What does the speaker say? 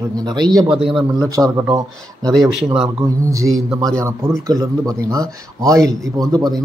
இங்கே நிறைய பார்த்தீங்கன்னா மில்லட்ஸாக இருக்கட்டும், நிறைய விஷயங்களாக இருக்கும், இஞ்சி இந்த மாதிரியான பொருட்கள்லேருந்து பார்த்தீங்கன்னா ஆயில் இப்போ வந்து பார்த்தீங்கன்னா.